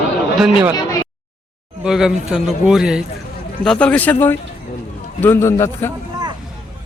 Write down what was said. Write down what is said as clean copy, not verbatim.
धन्यवाद. बघा मित्रांनो, गोरी आहेत. दाताला कसे आहेत भाऊ? दोन दोन दात का?